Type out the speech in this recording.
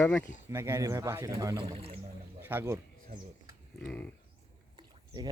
নাকি? নাকি আইনি ভাই পাশে 9 নম্বর সাগর। সাগর।